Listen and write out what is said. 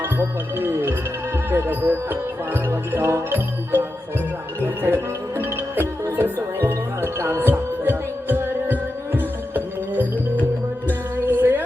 พบกันที่เขตอำเภอตากฟ้าครับพี่น้องกับทีมงานสอนรามน้ำเพชร แต่งตัวสวยๆเลยนะ อาจารย์ศักดิ์นะครับ แต่งตัวรอนะ เสีย